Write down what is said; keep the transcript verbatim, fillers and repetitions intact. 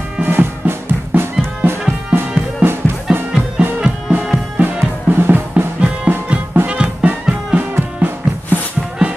(no speech)